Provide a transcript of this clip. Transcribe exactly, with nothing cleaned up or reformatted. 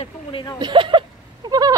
They're falling off.